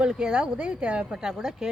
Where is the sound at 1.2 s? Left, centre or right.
Centre.